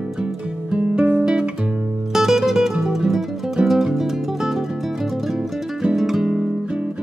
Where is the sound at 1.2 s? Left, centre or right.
Centre.